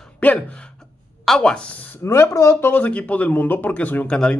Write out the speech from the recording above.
Bien, aguas. No he probado todos los equipos del mundo porque soy un canal.